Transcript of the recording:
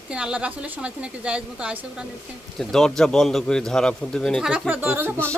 আল্লাহ রাসুলের সময় থেকে কি জায়েজ মতো আসে ওরা। দরজা বন্ধ করে ঝাড়া ফুঁ দেবেন, এটা কি দরজা বন্ধ।